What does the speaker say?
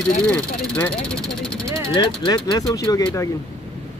Let's hope she don't get it again.